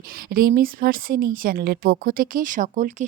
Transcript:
রিমিস ভার্সিনী চ্যানেলের পক্ষ থেকে সকলকে।